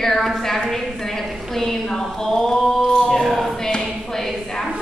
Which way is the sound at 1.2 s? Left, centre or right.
Centre.